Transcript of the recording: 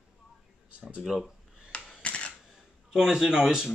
Starting to grow. So all I need to do now is